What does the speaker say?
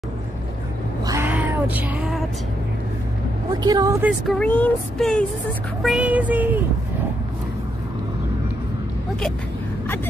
Wow, chat. Look at all this green space. This is crazy. Look at...